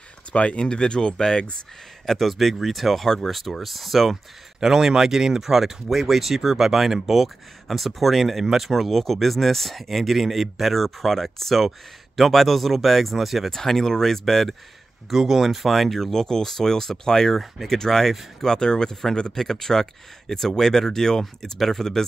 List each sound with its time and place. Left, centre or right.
0.3 s speech: left; by 1.4 s centre
2.0 s speech: centre
4.6 s speech: centre
13.6 s speech: centre
15.0 s speech: centre